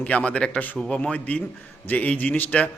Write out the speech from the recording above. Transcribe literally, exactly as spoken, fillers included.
কি আমাদের একটা শুভময় দিন যে এই জিনিসটা।